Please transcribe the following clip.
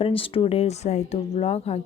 Friends, 2 days ಆಯಿತು vlog ಹಾಕಿ.